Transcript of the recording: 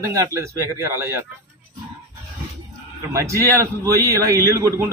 అర్థం కావట్లేదు స్పీకర్ గారు అలా చేస్తారు. ఇక్కడ మంచి చేయాల్సింది పోయి ఇలా ఇల్లు కొట్టుకుంటూ.